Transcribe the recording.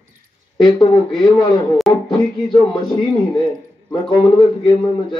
एक तो वो गेम वालो हो, कॉफी की जो मशीन ही ने, मैं कॉमनवेल्थ गेम में।